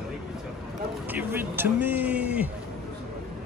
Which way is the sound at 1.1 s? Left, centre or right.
Centre.